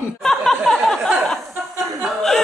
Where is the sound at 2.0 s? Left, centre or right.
Centre.